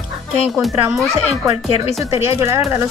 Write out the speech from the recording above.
que encontramos en cualquier bisutería. Yo la verdad los